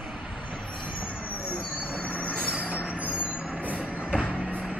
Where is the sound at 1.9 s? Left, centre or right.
Left.